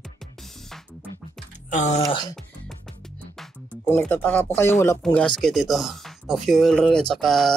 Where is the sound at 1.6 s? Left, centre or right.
Left.